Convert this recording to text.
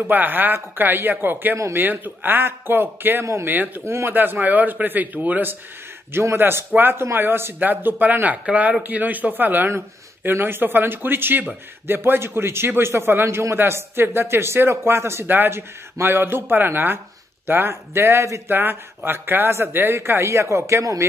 O barraco cair a qualquer momento, uma das maiores prefeituras de uma das quatro maiores cidades do Paraná. Claro que eu não estou falando de Curitiba. Depois de Curitiba, eu estou falando de uma da terceira ou quarta cidade maior do Paraná, tá? A casa deve cair a qualquer momento.